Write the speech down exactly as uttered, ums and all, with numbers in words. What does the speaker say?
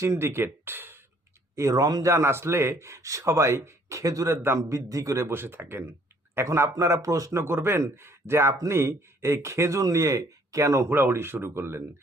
Syndicate. এই রমজান আসলে সবাই খেজুরের দাম বৃদ্ধি করে বসে থাকেন। এখন আপনারা প্রশ্ন করবেন যে আপনি এই খেজুর নিয়ে কেন হুড়াহুড়ি শুরু করলেন?